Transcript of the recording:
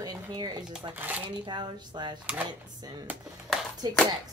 In here is just like my candy pouch slash mints and Tic Tacs.